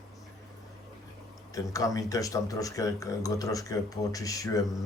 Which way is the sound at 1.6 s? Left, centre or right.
Centre.